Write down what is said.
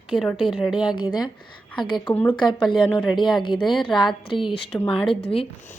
ಅಕ್ಕಿ ರೊಟ್ಟಿ ರೆಡಿಯಾಗಿದೆ. ಹಾಗೆ ಕುಂಬಳಕಾಯಿ ಪಲ್ಯನೂ ರೆಡಿಯಾಗಿದೆ. ರಾತ್ರಿ ಇಷ್ಟು ಮಾಡಿದ್ವಿ.